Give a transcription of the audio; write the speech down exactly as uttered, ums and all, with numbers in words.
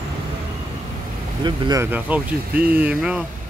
البلاد اخوتي ديما.